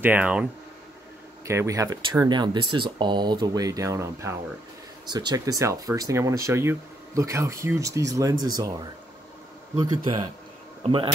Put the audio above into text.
Down. Okay, we have it turned down. This is all the way down on power. So check this out. First thing I want to show you, look how huge these lenses are. Look at that. I'm gonna